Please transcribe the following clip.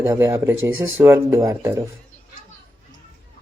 હવે આપણે જઈશું સ્વર્ગ દ્વાર તરફ.